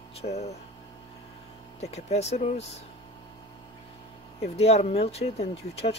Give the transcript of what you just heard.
The capacitors, if they are melted and you touch